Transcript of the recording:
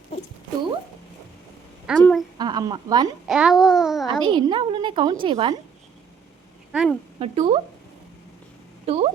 2. అమ్మ. అమ్మ. 1. అదే ఎన్ని ఆవులు ఉన్నాయి కౌంట్ చేయి. 1. 1. 2 2.